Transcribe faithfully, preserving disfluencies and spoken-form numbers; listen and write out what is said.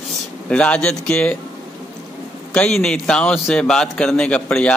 राजद के कई नेताओं से बात करने का प्रयास।